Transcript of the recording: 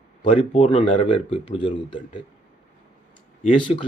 పరిపూర్ణ నెరవేర్పు ఎప్పుడు జరుగుతుందంటే యేసుక్రీస్తు.